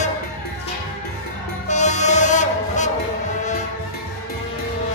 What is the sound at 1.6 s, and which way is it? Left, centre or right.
Vehicle, left.